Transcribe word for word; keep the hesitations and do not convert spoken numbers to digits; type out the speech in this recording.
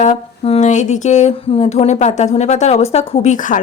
এদিকে ধনে পাতা, ধনে পাতার অবস্থা খুবই খারাপ।